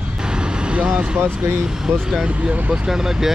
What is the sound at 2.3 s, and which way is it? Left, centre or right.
Speech, right.